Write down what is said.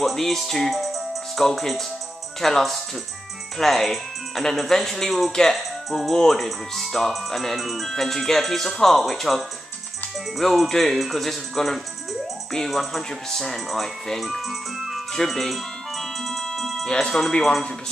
What these two Skullkids tell us to play, and then eventually we'll get rewarded with stuff, and then we'll eventually get a piece of heart, which I will do, because this is gonna be 100%, I think. Should be. Yeah, it's gonna be 100%.